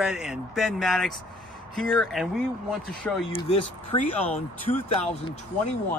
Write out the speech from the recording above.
And Ben Maddox here, and we want to show you this pre-owned 2021